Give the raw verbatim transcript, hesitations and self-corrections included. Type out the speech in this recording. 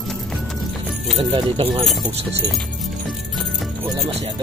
Maganda dito mga kapugs kasi wala masyado.